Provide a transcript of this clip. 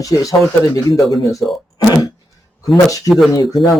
4월달에 매긴다 그러면서 급락시키더니 그냥.